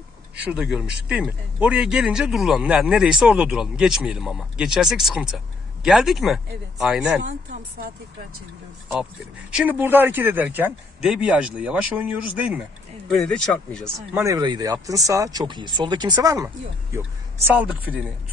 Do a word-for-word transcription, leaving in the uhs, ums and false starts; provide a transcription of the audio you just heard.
Şurada görmüştük değil mi? Evet. Oraya gelince duralım. Nereyse orada duralım. Geçmeyelim ama. Geçersek sıkıntı. Geldik mi? Evet. Aynen. Şu an tam sağ tekrar çeviriyoruz. Aferin. Şimdi burada hareket ederken debriyajlı yavaş oynuyoruz değil mi? Evet. Öne de çarpmayacağız. Aynen. Manevrayı da yaptın sağ. Çok iyi. Solda kimse var mı? Yok. Yok. Saldık freni.